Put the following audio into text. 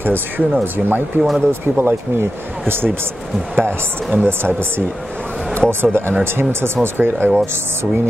Because who knows, you might be one of those people like me who sleeps best in this type of seat. Also, the entertainment system was great. I watched Sweeney.